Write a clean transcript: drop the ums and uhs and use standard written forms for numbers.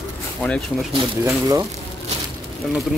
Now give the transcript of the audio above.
অনেক সুন্দর সুন্দর ডিজাইনগুলো নতুন।